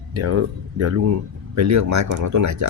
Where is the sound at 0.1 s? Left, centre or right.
Right.